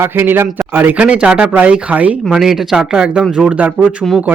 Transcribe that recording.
খেয়ে নিলাম। আর এখানে চাটা প্রায়ই খাই, মানে এটা চাটা একদম জোরদার, পুরো চুমু করে।